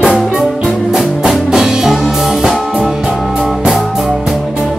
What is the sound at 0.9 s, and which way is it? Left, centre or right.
Music, centre.